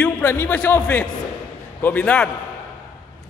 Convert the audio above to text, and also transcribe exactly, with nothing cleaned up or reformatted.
Pra mim vai ser uma ofensa. Combinado?